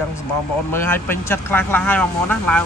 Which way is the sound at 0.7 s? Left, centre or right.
Centre.